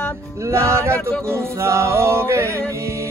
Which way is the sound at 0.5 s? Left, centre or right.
Right.